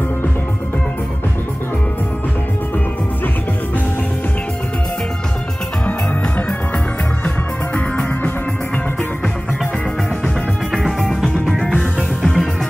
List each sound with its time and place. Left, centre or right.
7.2 s music: left
10.2 s music: centre
12.2 s music: centre